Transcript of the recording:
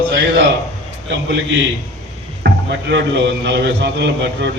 సైదా టెంపుల్కి మట్టి రోడ్లు 40 సంవత్సరాల మట్టి రోడ్లు.